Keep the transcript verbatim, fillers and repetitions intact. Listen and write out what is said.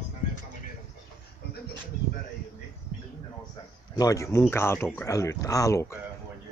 Nagy munkálatok előtt állok.